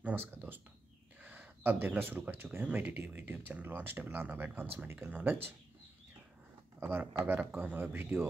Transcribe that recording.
नमस्कार दोस्तों, अब देखना शुरू कर चुके हैं Meditube YouTube channel one step learn of advance medical knowledge. अगर आपको हमारा वीडियो।